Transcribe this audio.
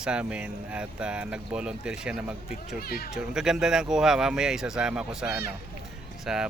Sa amin at nag-volunteer siya na mag-picture picture. Ang gaganda ng kuha, mamaya isasama ko sa ano sa.